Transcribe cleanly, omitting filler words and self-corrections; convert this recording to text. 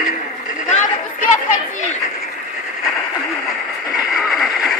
Не надо, пускай отходи.